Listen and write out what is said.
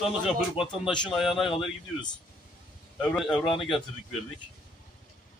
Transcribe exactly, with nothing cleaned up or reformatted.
Muhtarlık yapıyoruz, vatandaşın ayağına kadar gidiyoruz. Evra, evranı getirdik verdik.